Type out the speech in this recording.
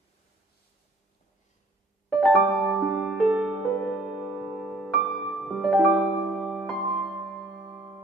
(no speech)